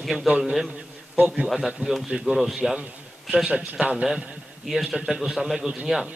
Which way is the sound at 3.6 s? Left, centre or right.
Right.